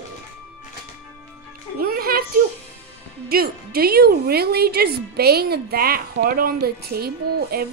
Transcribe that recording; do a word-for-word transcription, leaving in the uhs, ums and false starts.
You don't have to. Dude, do you really just bang that hard on the table every